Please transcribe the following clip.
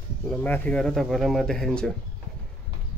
ल माथि गएर तपाईँहरूलाई म देखाइदिन्छु।